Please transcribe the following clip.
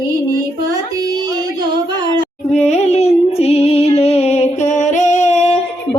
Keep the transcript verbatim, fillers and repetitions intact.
पती जो बाळा. वेलींची लेकरे.